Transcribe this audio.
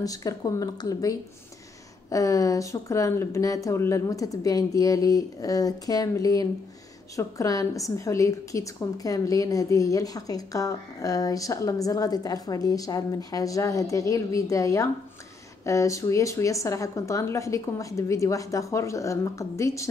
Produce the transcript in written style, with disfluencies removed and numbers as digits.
نشكركم من قلبي. شكرا البنات ولا المتتبعين ديالي كاملين، شكرا. اسمحوا لي بكيتكم كاملين، هذه هي الحقيقة. ان شاء الله مازال غادي تعرفوا عليا شحال من حاجة، هذه غير البداية. شوية شوية. الصراحة كنت غنلوح لكم واحد الفيديو واحد آخر، ما قديتش.